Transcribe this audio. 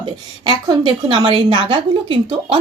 এখন দেখুন আমার এই নাগাগুলো কিন্তু।